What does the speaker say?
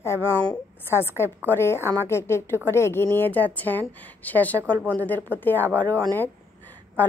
এবং সাবস্ক্রাইব করে আমাকে একটু একটু করে এগিয়ে নিয়ে যাচ্ছেন, সে সকল বন্ধুদের প্রতি আবারও অনেক।